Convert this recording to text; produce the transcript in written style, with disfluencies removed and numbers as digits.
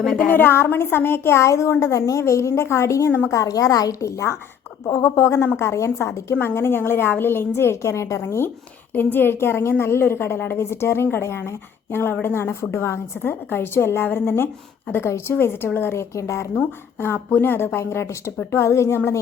പിന്നെ ഒരു 6 മണി സമയമൊക്കെ ആയതുകൊണ്ട് തന്നെ വെയിലിന്റെ കാഠിന്യം നമുക്ക് അറിയാറായിട്ടില്ല. പോകെ പോകെ നമുക്കറിയാൻ സാധിക്കും. അങ്ങനെ ഞങ്ങൾ രാവിലെ ലഞ്ച് കഴിക്കാനായിട്ട് ഇറങ്ങി. ലഞ്ച് കഴിക്കാൻ ഇറങ്ങിയ നല്ലൊരു കടയിലാണ്, വെജിറ്റേറിയൻ കടയാണ്. ഞങ്ങൾ അവിടെ നിന്നാണ് ഫുഡ് വാങ്ങിച്ചത്. കഴിച്ചു, എല്ലാവരും തന്നെ അത് കഴിച്ചു. വെജിറ്റബിൾ കറിയൊക്കെ ഉണ്ടായിരുന്നു. അപ്പുവിന് അത് ഭയങ്കരമായിട്ട് ഇഷ്ടപ്പെട്ടു. അത് കഴിഞ്ഞ് നമ്മൾ